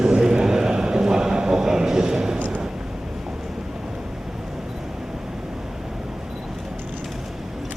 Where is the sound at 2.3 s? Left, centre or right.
Right.